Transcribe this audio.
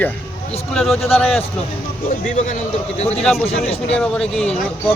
স্কুলে রোদে দাঁড়ায় আসলো। ক্ষুদিরাম বসু ইংলিশ মিডিয়ামে পড়ে কি।